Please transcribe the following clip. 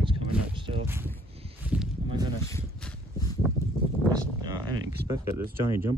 It's coming up still. Oh my goodness. I didn't expect that. This Johnny Jump.